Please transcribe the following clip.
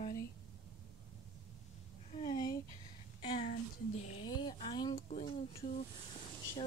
Everybody. Hi, and today I'm going to show